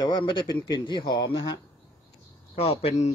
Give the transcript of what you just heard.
แต่ว่าไม่ได้เป็นกลิ่นที่หอมนะฮะ ก็เป็น